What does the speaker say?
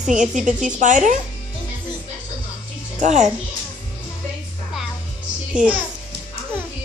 Sing Itsy Bitsy Spider? Go ahead. It's.